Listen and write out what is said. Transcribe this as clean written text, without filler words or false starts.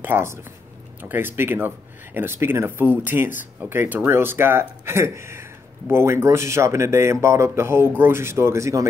Positive. Okay, speaking in the food tents, okay, Terrell Scott, boy went grocery shopping today and bought up the whole grocery store because he gonna make